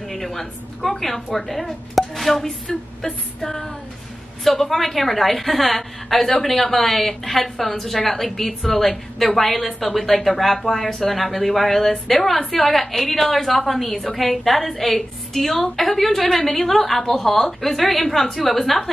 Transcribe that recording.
New ones. Girl can't afford that. Yo, we superstars. So before my camera died, I was opening up my headphones, which I got like Beats little, like they're wireless but with like the wrap wire, so they're not really wireless. They were on sale. I got $80 off on these, okay? That is a steal. I hope you enjoyed my mini little Apple haul. It was very impromptu. I was not planning.